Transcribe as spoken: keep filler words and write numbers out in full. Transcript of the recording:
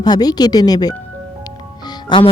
ভাবেই কেটে নেবে। আমার।